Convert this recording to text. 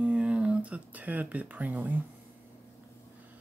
Yeah, it's a tad bit pringly.